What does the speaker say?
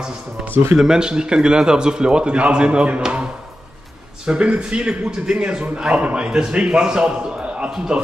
So viele Menschen, die ich kennengelernt habe, so viele Orte, die ich gesehen habe. Genau. Es verbindet viele gute Dinge so in einem eigentlich. Deswegen war das ja auch absoluter